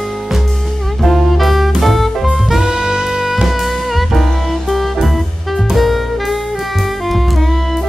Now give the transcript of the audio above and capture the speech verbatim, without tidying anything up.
(no speech)